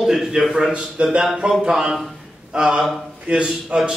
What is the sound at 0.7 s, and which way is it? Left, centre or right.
A man's voice, centre.